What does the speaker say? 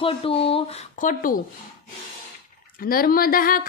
ખોટું? ખોટું. Narmada.